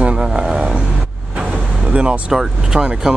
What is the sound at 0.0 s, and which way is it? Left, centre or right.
Vehicle, centre.